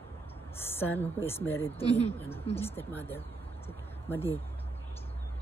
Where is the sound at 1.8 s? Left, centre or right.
Left.